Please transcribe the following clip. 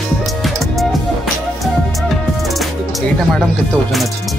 ଏଇଟା ମ୍ୟାଡ଼ାମ୍ କେତେ ଓଜନ ଅଛି?